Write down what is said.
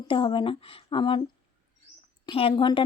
হবে না। আমার 1 ঘন্টা।